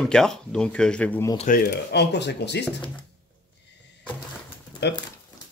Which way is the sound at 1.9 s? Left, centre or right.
Left.